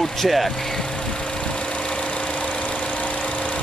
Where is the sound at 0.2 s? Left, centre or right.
Centre.